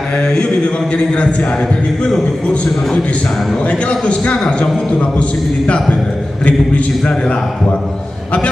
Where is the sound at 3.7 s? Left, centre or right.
Left.